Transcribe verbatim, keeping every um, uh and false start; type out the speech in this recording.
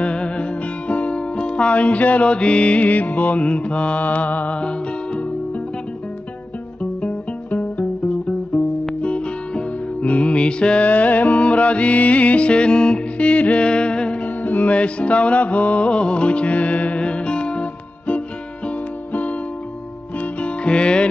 Angelo di bontà. Mi sembra di sentire mesta una voce che